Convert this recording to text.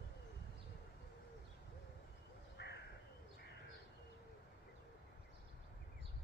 (no speech)